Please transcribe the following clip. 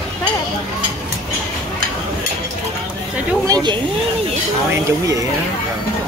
Sao chú không lấy dĩa, lấy dĩa chú. Thôi ăn chung cái gì á.